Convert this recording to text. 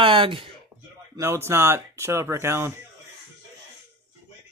No, it's not. Shut up, Rick Allen.